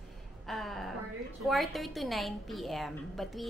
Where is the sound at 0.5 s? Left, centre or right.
Centre.